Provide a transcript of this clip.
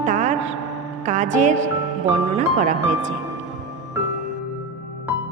তার কাজের বর্ণনা করা হয়েছে।